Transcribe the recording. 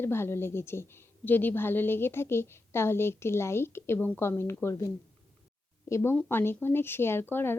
ভালো লেগেছে। যদি ভালো লেগে থাকে তাহলে একটি লাইক এবং কমেন্ট করবেন এবং অনেক অনেক শেয়ার করার।